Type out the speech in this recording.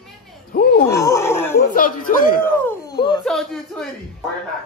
Who? Who told you 20? Who told you 20? We're not.